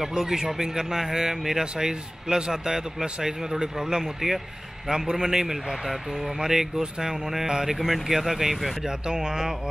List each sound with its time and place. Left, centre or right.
0.1 s speech: centre